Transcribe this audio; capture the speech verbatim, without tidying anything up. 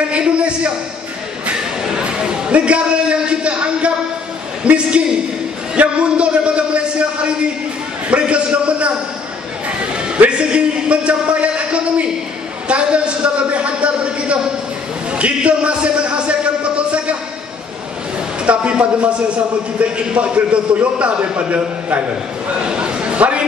Indonesia, negara yang kita anggap miskin, yang mundur daripada Malaysia, hari ini mereka sudah menang. Dari segi pencapaian ekonomi, Thailand sudah lebih handal daripada kita. Kita masih menghasilkan Proton Saga, tapi pada masa yang sama kita import kereta Toyota daripada Thailand. Hari ini.